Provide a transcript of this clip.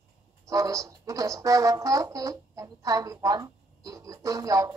So you can spray water, okay, anytime you want. If you think your